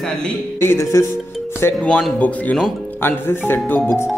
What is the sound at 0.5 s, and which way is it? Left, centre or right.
Speech, left.